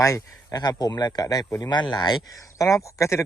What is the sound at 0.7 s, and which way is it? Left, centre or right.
Speech, left.